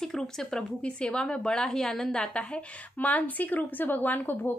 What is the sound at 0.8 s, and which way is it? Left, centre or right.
Speech, left.